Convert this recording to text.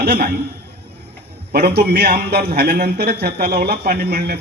नाही, परंतु मी आमदार झाल्यानंतरच ह्या तलावाला पाणी मिळण्यात.